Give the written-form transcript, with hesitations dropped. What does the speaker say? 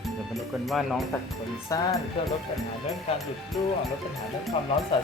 เดี๋ยวมาดูกันว่าน้องตัดขนสั้นเพื่อลดปัญหาเรื่องการหลุดร่วงลดปัญหาเรื่องความร้อนสะ